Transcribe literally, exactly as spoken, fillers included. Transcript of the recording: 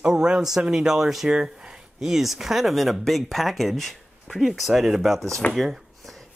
Around seventy dollars here. He is kind of in a big package. Pretty excited about this figure.